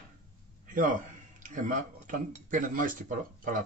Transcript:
Joo, en mä otan pienet maistipalat.